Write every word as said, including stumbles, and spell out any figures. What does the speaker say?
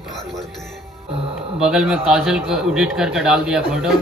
बगल में काजल को एडिट करके डाल दिया फोटो।